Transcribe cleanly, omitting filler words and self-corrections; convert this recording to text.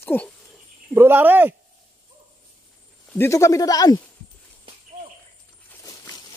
Ko. Bro Lare! Dito kami dadaan.